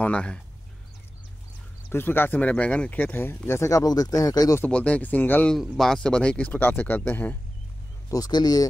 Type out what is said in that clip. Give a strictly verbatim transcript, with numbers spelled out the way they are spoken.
होना है। तो इस प्रकार से मेरे बैंगन का खेत है। जैसे कि आप लोग देखते हैं, कई दोस्त बोलते हैं कि सिंगल बांस से बंधाई किस प्रकार से करते हैं, तो उसके लिए।